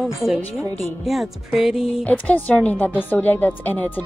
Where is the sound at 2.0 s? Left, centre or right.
Left.